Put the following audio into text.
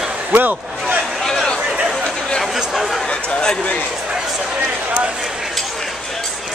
Will. Thank you, baby.